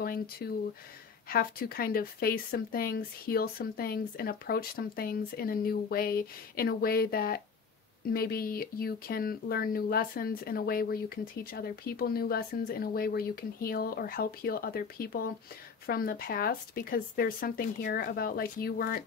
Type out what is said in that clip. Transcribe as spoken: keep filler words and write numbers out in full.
Going to have to kind of face some things, heal some things, and approach some things in a new way, in a way that maybe you can learn new lessons, in a way where you can teach other people new lessons, in a way where you can heal or help heal other people from the past. Because there's something here about like you weren't